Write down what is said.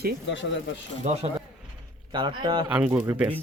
10,500। 10,000। কালারটা আঙ্গুর।